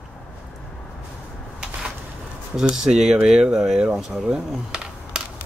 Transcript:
No sé si se llega a ver, vamos a ver.